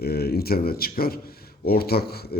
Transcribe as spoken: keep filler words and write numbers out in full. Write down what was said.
E, internet çıkar. Ortak.